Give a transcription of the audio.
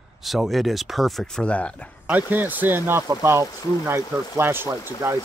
So it is perfect for that. I can't say enough about ThruNite, their flashlights, you guys.